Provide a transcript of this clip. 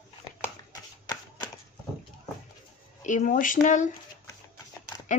Emotional.